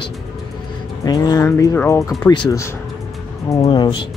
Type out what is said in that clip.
And these are all Caprices. All those.